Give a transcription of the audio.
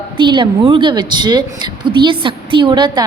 பக்தியில் மூழ்க வச்சு புதிய சக்தியோட.